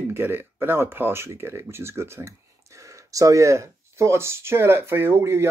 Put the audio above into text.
Didn't get it, but now I partially get it, which is a good thing. So yeah, thought I'd share that for you, all you.